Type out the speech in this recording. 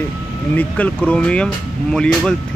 Nickel chromium molybdenum.